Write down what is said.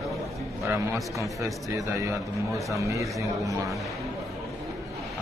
But I must confess to you that you are the most amazing woman.